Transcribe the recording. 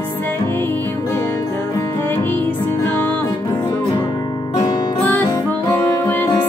Say you end up pacing on the floor. What for when I